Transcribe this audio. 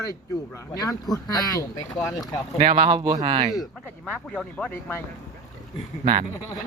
ได้จูบหรอเนี่ยมันผู้ให้ จูบไปก่อนแล้ว แนวมาเฮาบ่ให้ มันก็สิมาผู้เดียวนี่บ่เด็กใหม่ นั่น